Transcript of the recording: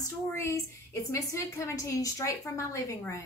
Stories. It's Miss Hood coming to you straight from my living room.